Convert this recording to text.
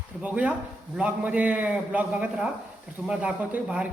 तर बघूया ब्लॉगमध्ये, ब्लॉग बघत राहा. तर तुम्हाला दाखवतोय बाहेर.